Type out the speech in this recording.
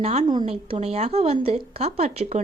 நான் உன்னை துணையாக வந்து காப்பாற்றிக்.